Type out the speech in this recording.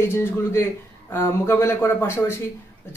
এই জিনিসগুলোকে মোকাবেলা করার পাশাপাশি।